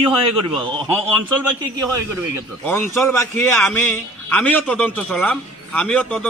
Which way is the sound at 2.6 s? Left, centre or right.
Centre.